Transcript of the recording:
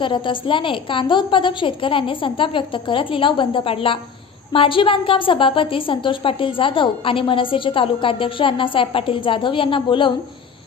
करत असल्याने कांदा उत्पादक शेतकऱ्यांनी संताप व्यक्त करत लिलाव बंद पाडला. माजी बांधकाम सभापती संतोष पाटील जाधव आणि मनसेचे तालुकाध्यक्ष अण्णासाहेब पाटील जाधव यांना बोलावून.